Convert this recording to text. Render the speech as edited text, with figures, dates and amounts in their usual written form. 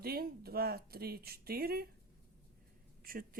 1, 2, 3, 4, 4.